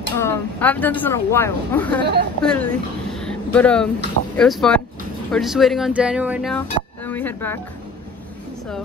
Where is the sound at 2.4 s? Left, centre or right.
Centre.